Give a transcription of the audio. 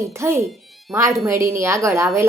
થઈ માઢ મેડીની આગળ આવેલા.